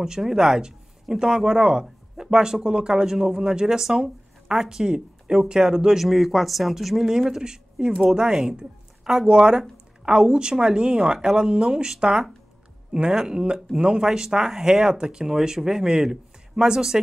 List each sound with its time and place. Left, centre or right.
0.0 s speech: centre